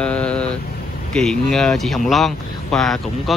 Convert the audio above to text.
kiện chị Hồng Loan và cũng có.